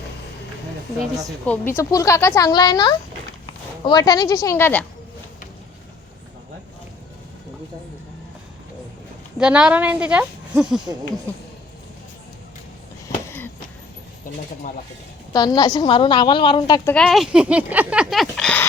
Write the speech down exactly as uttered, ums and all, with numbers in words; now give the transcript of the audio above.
कोबीचं फुल काका चांगलं आहे ना? वाटाण्याची शेंगा द्या. जनावर नाही ना त्याच्यात? तणनाशक मारून आम्हाला मारून टाकतं काय?